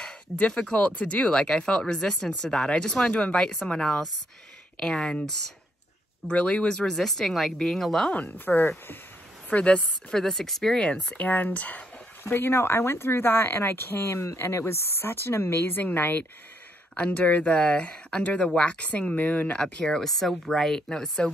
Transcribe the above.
difficult to do. Like I felt resistance to that. I just wanted to invite someone else and really was resisting like being alone for this experience. But you know, I went through that and I came, and it was such an amazing night under the waxing moon up here. It was so bright and it was so